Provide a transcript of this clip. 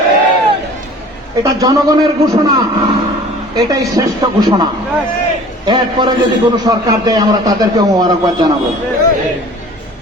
এটা জনগণের ঘোষণা, এটাই শ্রেষ্ঠ ঘোষণা। এরপরে যদি কোনো সরকার দেয়, আমরা তাদেরকে মোবারকবাদ জানাবো।